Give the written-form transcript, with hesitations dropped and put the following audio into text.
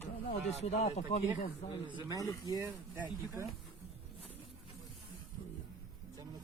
Да, десь сюди, тако він Таких земель є декілька. Це.